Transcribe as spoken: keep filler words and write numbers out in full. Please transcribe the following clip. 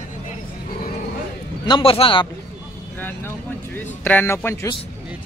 Number सांगा आपला. त्र्याण्णव पंचवीस. त्र्याण्णव पंचवीस.